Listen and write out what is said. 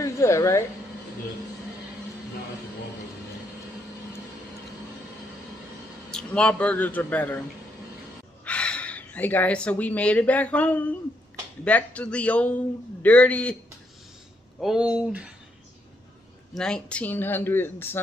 Pretty good, right? Good. Not like the Wahlburgers. Wahlburgers are better. Hey guys, so we made it back home. Back to the old, dirty, old 1900 and